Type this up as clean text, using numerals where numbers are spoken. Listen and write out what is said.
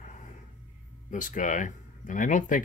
This guy. And I don't think